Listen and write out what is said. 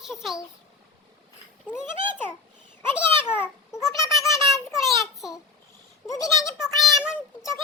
Exercise, বুঝতে পেরেছো? ওদিকে দেখো, গোপলা পাগলা ডান্স করে যাচ্ছে। দুদিন আগে পোকায় এমন চোখে।